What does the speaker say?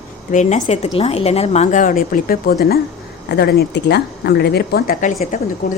வேணால் சேர்த்துக்கலாம், இல்லைனாலும் மாங்காவோடைய புளிப்பே போதுன்னா அதோட நிறுத்திக்கலாம். நம்மளோட விருப்பம். தக்காளி சேர்த்தா கொஞ்சம் கூடுதல்.